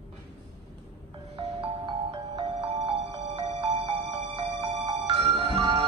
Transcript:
(no speech)